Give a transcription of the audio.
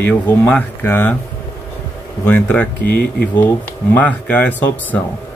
Eu vou marcar, vou entrar aqui e vou marcar essa opção.